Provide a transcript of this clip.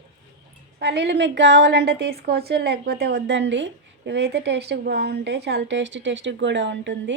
పల్లీలు మీకు కావాలంటే తీసుకోవచ్చు, లేకపోతే వద్దండి. ఇవైతే టేస్ట్కి బాగుంటాయి, చాలా టేస్ట్కి కూడా ఉంటుంది.